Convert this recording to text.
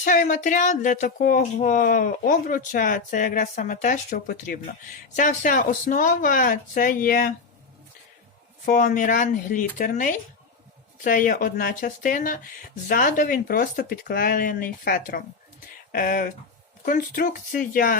Дешевий матеріал для такого обруча — це якраз саме те, що потрібно. Ця вся основа — це є фоаміран глітерний. Це є одна частина. Ззаду він просто підклеєний фетром. Конструкція.